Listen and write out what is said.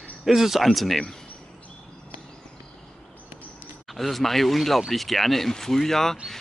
Es ist anzunehmen. Also das mache ich unglaublich gerne im Frühjahr.